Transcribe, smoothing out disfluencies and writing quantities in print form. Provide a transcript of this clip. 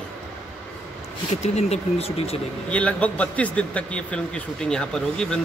ये कितने दिन तक फिल्म की शूटिंग चलेगी? ये लगभग 32 दिन तक ये फिल्म की शूटिंग यहाँ पर होगी।